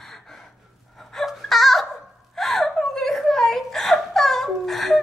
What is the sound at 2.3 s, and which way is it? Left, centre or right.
Whimper, centre.